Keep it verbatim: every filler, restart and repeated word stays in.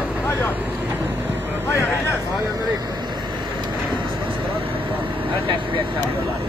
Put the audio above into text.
هيا هيا هيا مليك. رجع شوية.